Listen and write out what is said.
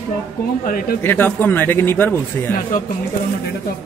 Top কম। আর এটা এটা top কম না, এটাকে নিপার বলছে। না, টপ কম, নিপার অন্যটা, এটা টপ।